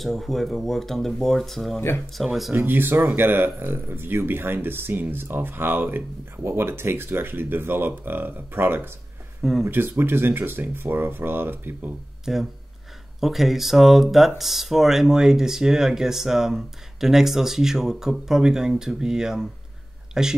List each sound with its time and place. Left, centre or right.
0.0 s speech: centre
2.5 s speech: right
9.4 s speech: centre
9.7 s speech: right
12.3 s speech: centre